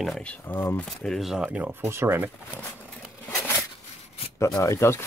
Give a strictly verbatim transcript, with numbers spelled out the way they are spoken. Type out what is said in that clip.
Nice. Um, it is, uh, you know, full ceramic, but uh, it does